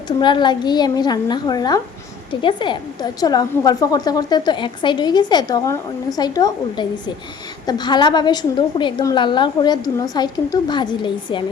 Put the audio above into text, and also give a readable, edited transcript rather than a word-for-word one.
তোমরা লাগিয়েই আমি রান্না করলাম, ঠিক আছে? তো চলো, গল্প করতে করতে তো এক সাইড হয়ে গেছে, তখন অন্য সাইডও উল্টে দিছে। তো ভালোভাবে সুন্দর করে একদম লাল লাল করে দুনো সাইড কিন্তু ভাজি লাইছি আমি।